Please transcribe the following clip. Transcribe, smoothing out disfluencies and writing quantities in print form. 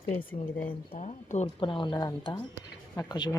Facing ఇదంతా తూర్పున ఉన్నదంతా. అక్కడ చూడండి.